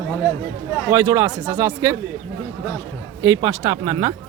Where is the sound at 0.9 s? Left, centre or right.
Centre.